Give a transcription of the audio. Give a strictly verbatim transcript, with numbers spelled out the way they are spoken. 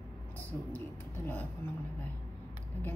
So, dito talaga ako maglagay. Lagyan.